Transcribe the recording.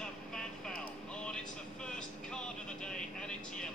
A bad foul. Oh, and it's the first card of the day, and it's yellow.